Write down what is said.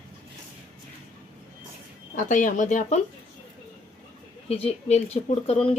आता यामध्ये आपण ही जी वेलची पूड करून.